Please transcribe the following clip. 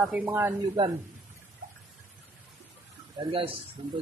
Aking mga niyugan. Yan guys, nandun.